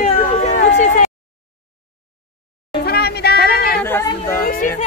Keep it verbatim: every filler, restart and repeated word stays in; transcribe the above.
푹 쉬세요. 사랑합니다. 사랑해요. 사랑해요. 푹 쉬세요.